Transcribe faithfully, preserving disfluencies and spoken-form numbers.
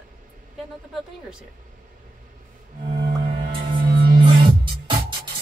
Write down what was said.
Got nothing but bangers here.